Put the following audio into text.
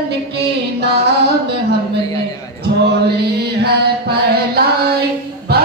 के नाम हमने झोली है फैलाई।